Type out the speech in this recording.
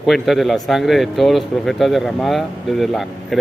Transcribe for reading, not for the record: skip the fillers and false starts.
Cuentas de la sangre de todos los profetas derramada desde la